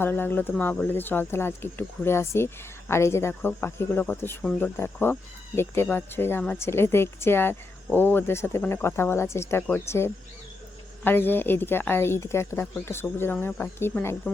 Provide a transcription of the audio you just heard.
ভালো লাগলো। তো মা বললো যে চল তাহলে আজকে একটু ঘুরে আসি। আর এই যে দেখো পাখিগুলো কত সুন্দর, দেখো দেখতে পাচ্ছ, এই যে আমার ছেলে দেখছে আর ও ওদের সাথে মানে কথা বলার চেষ্টা করছে। আর এই যে এদিকে একটা দেখো একটা সবুজ রঙের পাখি, মানে একদম।